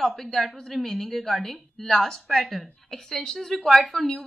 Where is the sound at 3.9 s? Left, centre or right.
Centre.